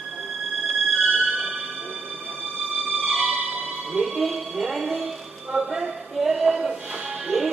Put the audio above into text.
ఏంటి ఏమైంది? అబ్బే ఏం లేదు.